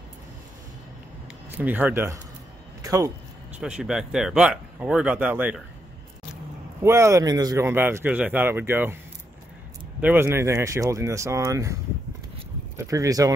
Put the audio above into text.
It's gonna be hard to coat, especially back there, but I'll worry about that later. Well, I mean, this is going about as good as I thought it would go. There wasn't anything actually holding this on. The previous owner